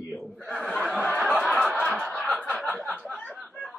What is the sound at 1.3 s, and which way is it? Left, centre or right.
Snicker, centre.